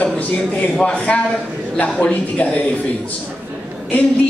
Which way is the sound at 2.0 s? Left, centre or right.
Left.